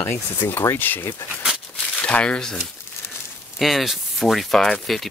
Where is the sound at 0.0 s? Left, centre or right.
Left.